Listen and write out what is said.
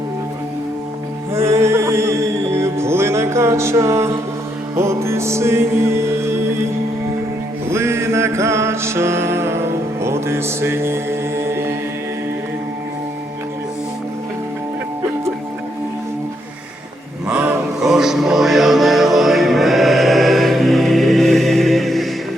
Гей, плине кача по Тисині, плине кача по Тисині. Мамко ж моя, не лай мені.